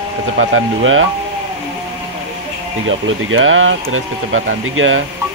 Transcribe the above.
Kecepatan 2 33, terus kecepatan 3.